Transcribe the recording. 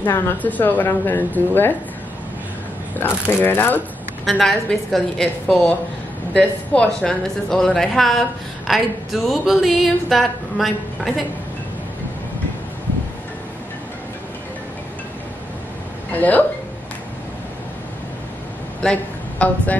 Now I'm not too sure what I'm gonna do with, but I'll figure it out. And that is basically it for this portion. This is all that I have. I do believe that my, I think, hello? Like outside.